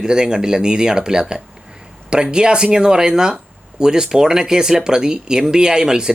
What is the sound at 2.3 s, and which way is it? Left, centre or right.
Speech, right.